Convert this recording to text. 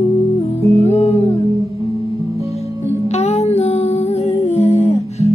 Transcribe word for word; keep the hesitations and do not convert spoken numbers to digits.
And I know that.